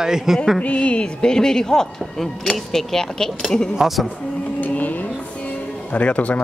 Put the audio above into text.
Please, very, very hot. Please take care, okay? Awesome. ありがとうございます。